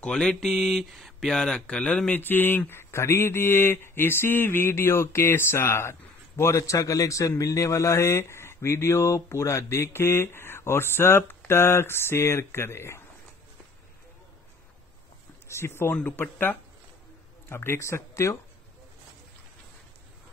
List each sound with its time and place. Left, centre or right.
0.0 s speech: centre
1.4 s speech: centre; by 13.0 s left
15.4 s speech: left